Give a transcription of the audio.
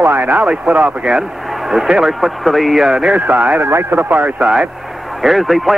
Line. Now they split off again. As Taylor splits to the near side and right to the far side. Here's the play.